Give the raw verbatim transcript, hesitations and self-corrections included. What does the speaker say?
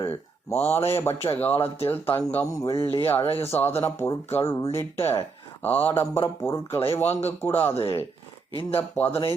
மாலையபட்ச காலத்தில் தங்கம், வெள்ளி, அழகு சாதன பொருட்கள் உள்ளிட்ட ஆடம்பர பொருட்களை வாங்கக்கூடாது. இந்த பதினைந்து.